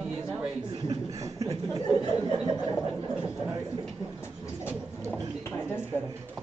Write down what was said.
He is crazy. Right, that's better.